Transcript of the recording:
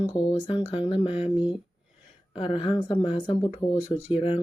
Saṅgho, saṅghaṃ namāmi. Arahaṃ sammāsambuddho suciraṃ.